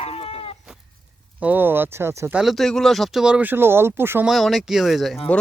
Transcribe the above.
ও আচ্ছা আচ্ছা, তাহলে তো এগুলো সবচেয়ে বড় বিষয় হলো অল্প সময় অনেক ইয়ে হয়ে যায়, বড়।